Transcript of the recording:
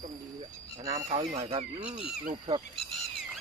ต้องดีอ่ะ น้ำเขาอีกหน่อยก็ รูปเถอะ